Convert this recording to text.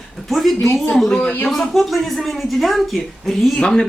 Повідомлення Дивіться, про захоплення земельної ділянки рік. Вам не